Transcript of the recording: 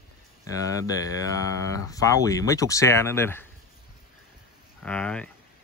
Để phá hủy mấy chục xe nữa đây này. Đấy.